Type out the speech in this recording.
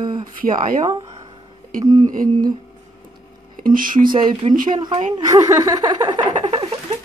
4 Eier in Schüssel Bündchen rein.